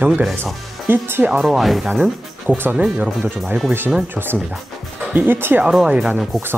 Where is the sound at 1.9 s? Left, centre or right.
Centre.